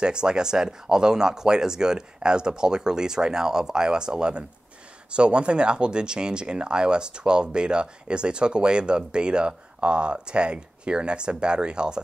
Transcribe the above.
6, like I said, although not quite as good as the public release right now of iOS 11. So one thing that Apple did change in iOS 12 beta is they took away the beta tag here next to battery health. I